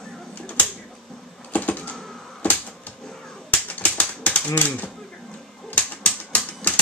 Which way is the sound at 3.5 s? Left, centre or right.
Left.